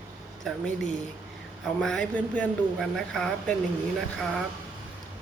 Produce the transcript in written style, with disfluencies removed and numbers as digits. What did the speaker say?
จะไม่ดี เอามาให้เพื่อนๆดูกันนะครับ เป็นอย่างนี้นะครับ